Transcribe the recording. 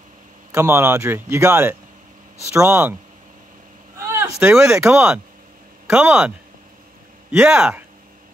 Come on, Audrey. You got it. Strong. Stay with it. Come on. Come on. Yeah.